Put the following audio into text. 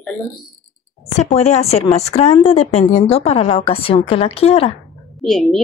Se puede hacer más grande dependiendo para la ocasión que la quiera. Bien.